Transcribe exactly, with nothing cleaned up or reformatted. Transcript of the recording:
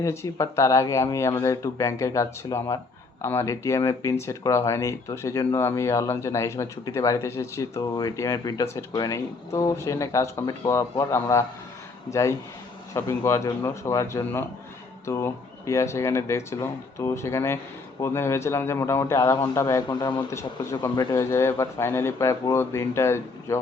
এসেছি, বাট তার আগে আমি আমাদের একটু ব্যাংকের কাজ ছিল আমার আমার এটিএমের পিন সেট করা হয়নি, তো সেই জন্য আমি ভাবলাম যে না, এই সময় ছুটিতে বাড়িতে এসেছি, তো এটিএমের পিনটা সেট করে নেই। তো সেখানে কাজ কমপ্লিট করার পর আমরা যাই শপিং করার জন্য সবার জন্য। তো পিয়া সেখানে দেখছিলো, তো সেখানে প্রথমে ভেবেছিলাম যে মোটামুটি আধা ঘন্টা বা এক ঘন্টার মধ্যে সব কিছু কমপ্লিট হয়ে যাবে, বাট ফাইনালি প্রায় পুরো দিনটা।